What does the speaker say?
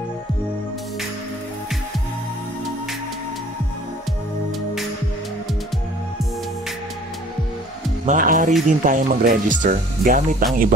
Maaari din tayo mag-register gamit ang iba